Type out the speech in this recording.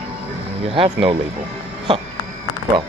You have no label. Huh. Well,